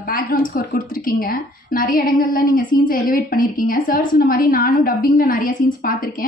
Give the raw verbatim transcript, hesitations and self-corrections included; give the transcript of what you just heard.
Background score கொடுத்துருக்கீங்க. நிறைய இடங்கள்ல நீங்கள் சீன்ஸை எலிவேட் பண்ணியிருக்கீங்க. சார் சொன்ன மாதிரி நானும் டப்பிங்கில் நிறைய சீன்ஸ் பார்த்துருக்கேன்.